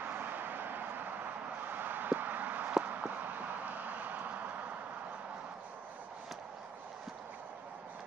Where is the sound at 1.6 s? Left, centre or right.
Right.